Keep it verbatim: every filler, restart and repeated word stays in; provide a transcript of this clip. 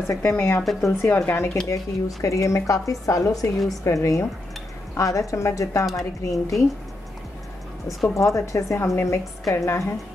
सकते हैं मैं यहाँ पे तुलसी ऑर्गेनिक इंडिया की यूज़ करी है, मैं काफ़ी सालों से यूज़ कर रही हूँ। आधा चम्मच जितना हमारी ग्रीन टी, उसको बहुत अच्छे से हमने मिक्स करना है।